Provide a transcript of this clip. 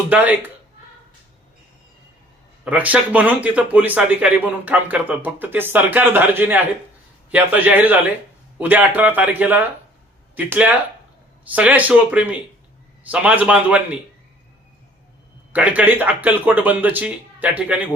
सुद्धा एक रक्षक म्हणून तिथं पोलीस अधिकारी म्हणून काम करतात, फक्त ते सरकार धार्जिणे आहेत हे आता जाहीर झाले. उद्या 18 तारखेला तिथल्या सगळ्या शिवप्रेमी समाज बांधवांनी कडकडीत अक्कलकोट बंदची त्या ठिकाणी.